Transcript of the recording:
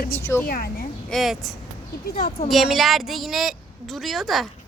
Bitti Çok yani. Evet. İpi de atalım. Gemiler de yine duruyor da.